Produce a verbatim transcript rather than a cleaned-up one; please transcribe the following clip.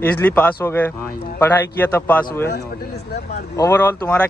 Easily पास हो गए, हाँ, पढ़ाई किया तब पास हुए। ओवरऑल तुम्हारा।